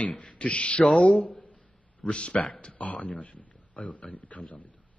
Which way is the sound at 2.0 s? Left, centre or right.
Left.